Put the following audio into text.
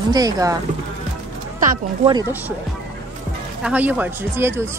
这个大滚锅里的水，然后一会儿直接就去。